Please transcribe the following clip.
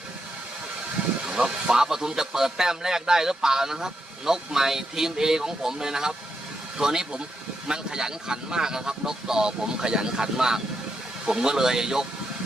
ครับฟ้าปทุมจะเปิดแต้มแรกได้หรือเปล่านะครับ นกใหม่ทีม A ของผมเลยนะครับ ตัวนี้ผมมันขยันขันมากนะครับ นกต่อผมขยันขันมาก ผมก็เลยยก